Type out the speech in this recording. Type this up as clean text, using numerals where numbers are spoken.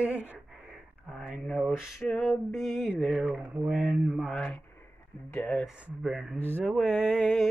I know she'll be there when my death burns away.